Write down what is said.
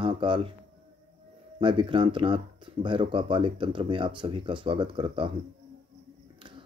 महाकाल। मैं विक्रांत नाथ भैरव कापालिक तंत्र में आप सभी का स्वागत करता हूं।